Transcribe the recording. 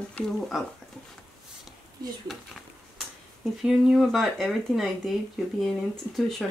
Do a lot. Just read. If you knew about everything I did, you'd be an institution.